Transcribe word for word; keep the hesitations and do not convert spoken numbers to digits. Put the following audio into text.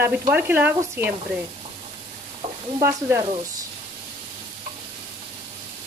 Habitual que la hago siempre. Un vaso de arroz.